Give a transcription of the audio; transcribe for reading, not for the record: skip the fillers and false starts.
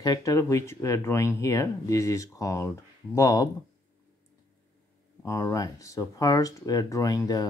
Character which we are drawing here, this is called Bob. Alright, so first we are drawing the